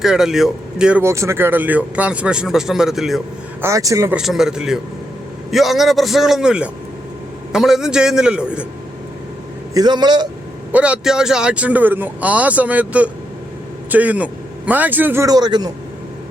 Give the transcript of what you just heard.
കേടല്ലയോ, gear ബോക്സിന് കേടല്ലയോ, ട്രാൻസ്മിഷന് പ്രശ്നം വരത്തില്ലയോ, ആക്സിലിന് പ്രശ്നം വരത്തില്ലയോ? അയ്യോ, അങ്ങനെ പ്രശ്നങ്ങളൊന്നുമില്ല. നമ്മളെന്നും ചെയ്യുന്നില്ലല്ലോ. ഇത് നമ്മൾ ഒരു അത്യാവശ്യം ആക്സിഡൻറ്റ് വരുന്നു, ആ സമയത്ത് ചെയ്യുന്നു, മാക്സിമം സ്പീഡ് കുറയ്ക്കുന്നു.